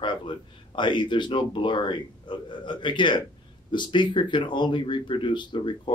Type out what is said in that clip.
Prevalent, i.e. there's no blurring. Again, the speaker can only reproduce the recording.